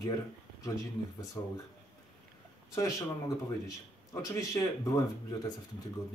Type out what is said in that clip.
Gier rodzinnych, wesołych. Co jeszcze Wam mogę powiedzieć? Oczywiście byłem w bibliotece w tym tygodniu.